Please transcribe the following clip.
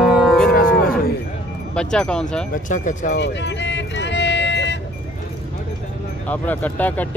दूसरा सुआ सही है। बच्चा कौन सा? बच्चा कच्चा हो। अपना कट्टा।